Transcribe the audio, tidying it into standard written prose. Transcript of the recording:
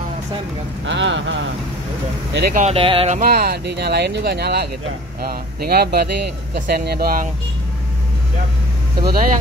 Sen kan. Jadi kalau DRL mah dinyalain juga nyala gitu. Ya. Tinggal berarti ke sennya doang. Siap. Sebetulnya yang